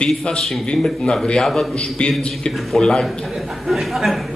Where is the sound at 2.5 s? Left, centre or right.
Centre.